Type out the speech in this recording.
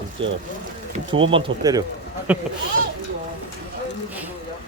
진짜 두 번만 더 때려.